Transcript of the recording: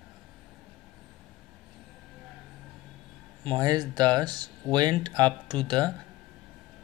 Mahesh Das went up to the.